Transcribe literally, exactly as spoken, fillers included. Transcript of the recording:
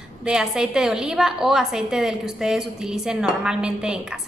de aceite de oliva o aceite del que ustedes utilicen normalmente en casa.